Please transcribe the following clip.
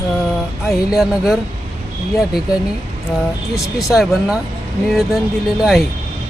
अहिल्यानगर या ठिकाणी SP साहेबांना निवेदन दिलेलं आहे.